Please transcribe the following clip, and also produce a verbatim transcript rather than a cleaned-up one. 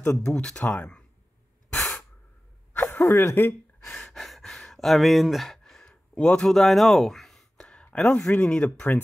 At boot time. Really? I mean, what would I know? I don't really need a print.